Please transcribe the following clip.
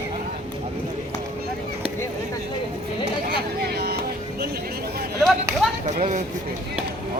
सगळं व्यवस्थित आहे.